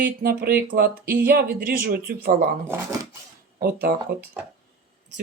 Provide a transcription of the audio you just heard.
Наприклад, і я відріжу цю фалангу. Отак от.